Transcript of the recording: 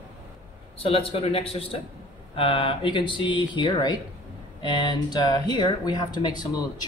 So let's go to next step. You can see here, right? And here we have to make some little